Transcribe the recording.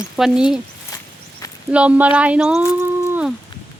วันนี้ ลมอะไรเนาะ